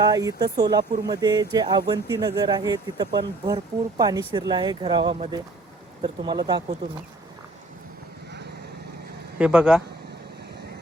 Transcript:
इथं सोलापूरमध्ये जे अवंती नगर आहे तिथं पण भरपूर पाणी शिरलं आहे घरामध्ये. तर तुम्हाला दाखवतो मी, हे बघा.